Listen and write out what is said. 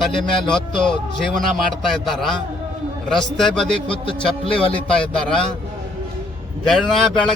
ತಲೆ ಮೇಲೆ ಹೊತ್ತು ಜೀವನ ಮಾಡ್ತಾ ಇದ್ದಾರ. ರಸ್ತೆ ಬದಿ ಕೂತು ಚಪ್ಪಲಿ ಹೊಲಿತಾ ಇದ್ದಾರ. ಜನ ಬೆಳಗ್ಗೆ.